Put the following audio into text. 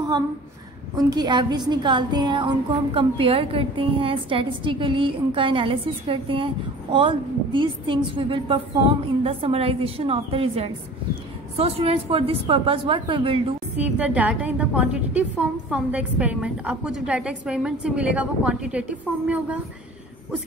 हम उनकी एवरेज निकालते हैं, उनको हम कंपेयर करते हैं, स्टैटिस्टिकली उनका एनालिसिस करते हैं। All these things we will perform in the summarization of the results. So students, for this purpose what we will do, receive the data in the quantitative form from the experiment. आपको जो data experiment से मिलेगा वो quantitative form में होगा। उस